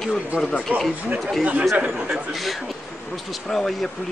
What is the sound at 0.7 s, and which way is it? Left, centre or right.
Speech, right.